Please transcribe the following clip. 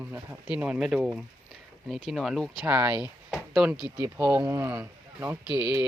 นะครับ ที่นอนแม่โดม อันนี้ที่นอนลูกชาย ต้นกิติพงศ์น้องเก๋